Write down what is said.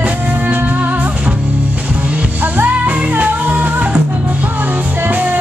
Alleen.